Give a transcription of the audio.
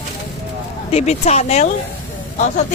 TV channel? Oh, sa